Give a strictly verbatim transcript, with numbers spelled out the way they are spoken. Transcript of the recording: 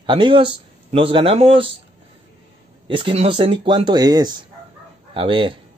Amigos, nos ganamos. Es que no sé ni cuánto es. A ver.